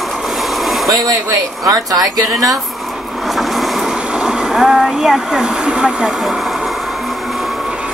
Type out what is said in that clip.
Wait, wait, wait. Aren't I good enough? Yeah, sure. Just keep it like that, kid.